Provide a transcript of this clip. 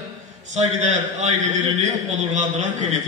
Saygıdeğer ailelerini onurlandıran kıymetli.